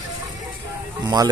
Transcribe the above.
मालिक।